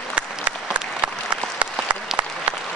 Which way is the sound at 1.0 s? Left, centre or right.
Right.